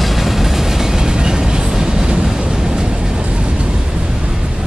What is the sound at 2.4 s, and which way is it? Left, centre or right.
Vehicle, right.